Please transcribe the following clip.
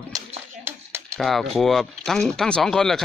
9 ขวบทั้งสองคนเหรอครับ